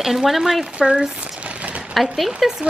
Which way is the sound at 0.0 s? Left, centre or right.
Centre.